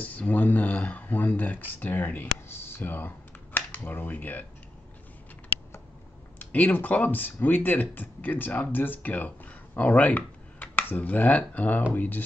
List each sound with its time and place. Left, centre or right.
0.0 s speech: left
6.4 s speech: left